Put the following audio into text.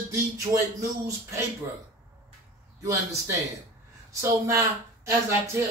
Detroit newspaper. You understand? So now, as I tell